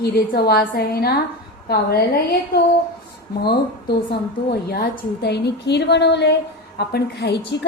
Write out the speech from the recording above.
खीरेचा वास आहे ना कावळ्याला येतो. मग तो सांगतो, अय्या, चिवताईने खीर बनवले, आपण खायची का?